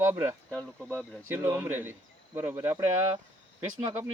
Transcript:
બાબરા. તાલુકો બાબરા, જિલ્લો અમરેલી. બરોબર. આપણે આ ભીષ્મા કંપની.